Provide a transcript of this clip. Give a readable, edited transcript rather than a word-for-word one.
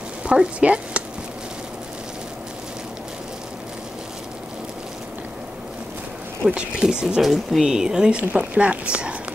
parts yet. Which pieces are these? Are these the butt flaps?